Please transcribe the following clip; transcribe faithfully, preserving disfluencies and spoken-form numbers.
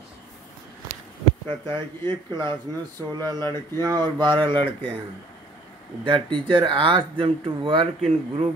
कहता है कि एक क्लास में सोलह लड़कियां और बारह लड़के हैं। The teacher ask them to work in group.